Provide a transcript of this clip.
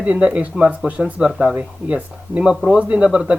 ಎಷ್ಟು marks questions ಬರ್ತಾವೆ? S, ನಿಮ್ಮ ಪ್ರೋಸ್ದಿಂದ.